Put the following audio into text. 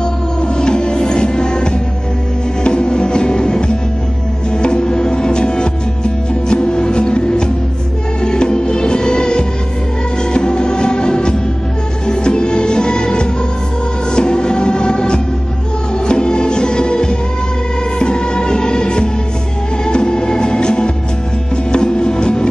(no speech)